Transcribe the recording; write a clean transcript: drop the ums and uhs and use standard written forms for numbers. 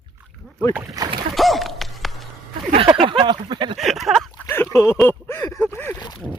Uy.